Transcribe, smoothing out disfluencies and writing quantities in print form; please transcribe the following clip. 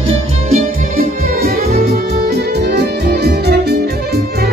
(no speech)